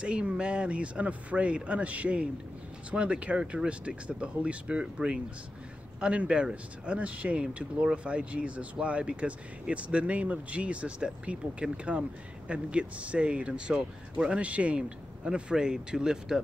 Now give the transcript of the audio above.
Same man, he's unafraid, unashamed. It's one of the characteristics that the Holy Spirit brings. Unembarrassed, unashamed to glorify Jesus. Why? Because it's the name of Jesus that people can come and get saved. And so we're unashamed, unafraid to lift up